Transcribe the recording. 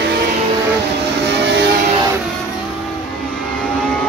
(no speech)